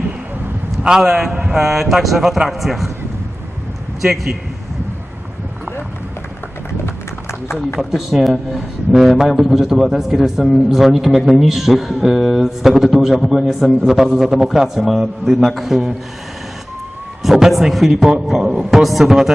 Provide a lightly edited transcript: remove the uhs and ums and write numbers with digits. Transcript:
Ale także w atrakcjach. Dzięki. Jeżeli faktycznie mają być budżety obywatelskie, to jestem zwolennikiem jak najniższych, z tego tytułu, że ja w ogóle nie jestem za bardzo za demokracją, a jednak w obecnej chwili polscy obywatele